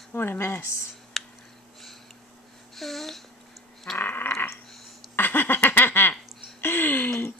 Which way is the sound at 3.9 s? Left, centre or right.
Left.